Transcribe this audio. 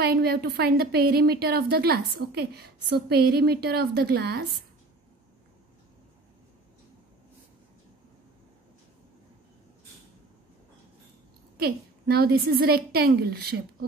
We have to find the perimeter of the glass. Okay, so perimeter of the glass. Okay, now this is rectangular shape.